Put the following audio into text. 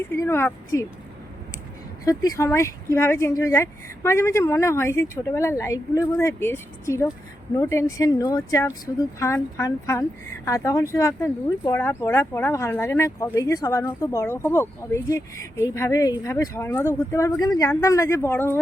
সেই জন্য ভাবছি সত্যি সময় কীভাবে চেঞ্জ হয়ে যায়। মাঝে মাঝে মনে হয় সেই ছোটোবেলার লাইফগুলোই বোধহয় বেস্ট ছিল, no tension, no চাপ, শুধু fun fun fun. আর তখন শুধু ভাবতাম দূর পড়া পড়া পড়া ভালো লাগে না, কবে যে সবার মতো বড় হবো, কবে যে এইভাবে এইভাবে সবার মতো ঘুরতে পারবো। কিন্তু জানতাম না যে বড়।